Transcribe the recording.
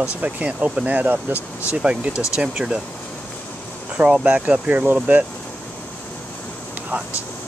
Let's see if I can't open that up. Just see if I can get this temperature to crawl back up here a little bit. Hot.